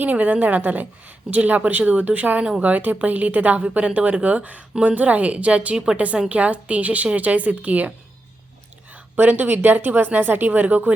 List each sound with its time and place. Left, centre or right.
0.0 s speech: right; by 6.0 s centre
6.2 s speech: right
9.1 s speech: right